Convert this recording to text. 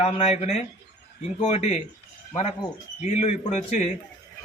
రామనాయకుని. ఇంకోటి మనకు వీళ్ళు ఇప్పుడు వచ్చి.